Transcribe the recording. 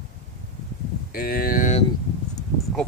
And